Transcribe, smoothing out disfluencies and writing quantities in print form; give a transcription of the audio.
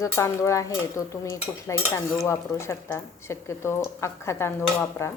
जो तांदूळ आहे तो तुम्ही कुठलाही तांदूळ वापरू शकता, शक्यतो अख्खा तांदूळ वापरा.